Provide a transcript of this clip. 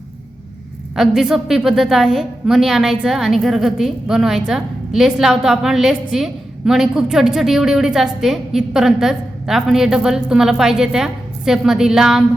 अगदी सोपी पद्धत आहे. मणी आणायचं आणि घरगुती बनवायचं. लेस लावतो आपण, लेसची मणी खूप छोटी छोटी एवढी एवढीच असते इथपर्यंतच. तर आपण हे डबल तुम्हाला पाहिजे त्या शेपमध्ये लांब.